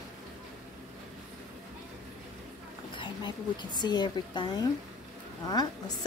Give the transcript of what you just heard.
Okay, maybe we can see everything. All right, let's see.